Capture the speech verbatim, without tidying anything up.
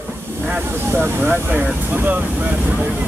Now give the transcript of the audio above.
That's the stuff right there. I love.